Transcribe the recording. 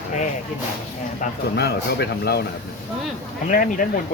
แช่ขึ้นมาแช่ตาม ส่วนมากเราชอบไปทำเหล้านะครับ อืม น้ำแร่มีด้านบน